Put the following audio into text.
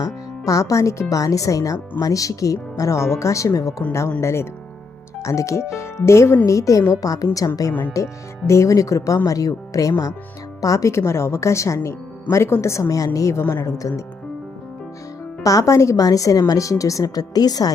పాపానికి బానిసైన మనిషికి మరో అవకాశం ఇవ్వకుండా ఉండలేదు. అందుకే దేవుని నీతేమో పాపిని చంపేయమంటే, దేవుని కృప మరియు ప్రేమ పాపికి మరో అవకాశాన్ని, మరికొంత సమయాన్ని ఇవ్వమని అడుగుతుంది. పాపానికి బానిసైన మనిషిని చూసిన ప్రతిసారి.